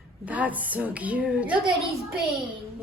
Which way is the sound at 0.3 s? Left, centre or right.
Centre.